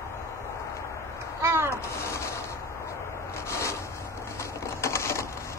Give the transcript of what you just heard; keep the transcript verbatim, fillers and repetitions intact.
Ah.